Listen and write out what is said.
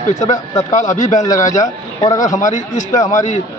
इस पर तत्काल अभी बैन लगाया जाए और अगर हमारी इस पर हमारी।